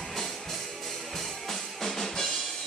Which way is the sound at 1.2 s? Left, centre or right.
Centre.